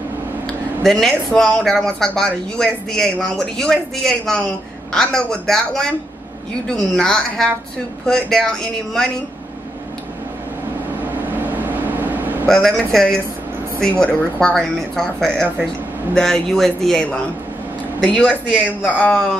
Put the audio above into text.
The next loan that I want to talk about is USDA loan. With the USDA loan, I know with that one, you do not have to put down any money. But let me tell you, see what the requirements are for the USDA loan. The USDA